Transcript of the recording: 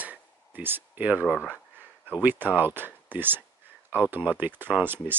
This error without this automatic transmission.